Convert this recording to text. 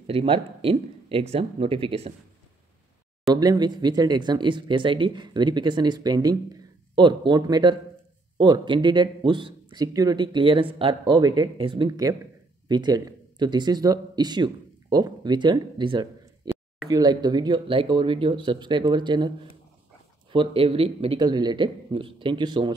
Remark in exam notification. Problem with withheld exam is Face ID verification is pending or court matter or candidate whose security clearance are awaited has been kept withheld. So this is the issue of withheld result. If you like the video, like our video, subscribe our channel for every medical related news. Thank you so much.